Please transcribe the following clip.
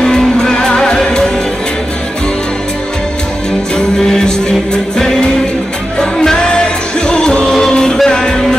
Vrij. Toen wist ik meteen, dat meisje hoort bij.